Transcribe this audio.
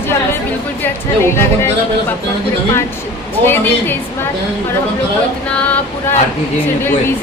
हमें बिल्कुल भी अच्छा नहीं लग रहा है क्योंकि पापा पूरे 5-6 दिन थे इस बार और हम लोग को इतना पूरा शेड्यूल बिजी।